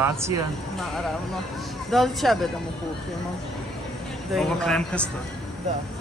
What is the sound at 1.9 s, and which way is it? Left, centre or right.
Speech, centre.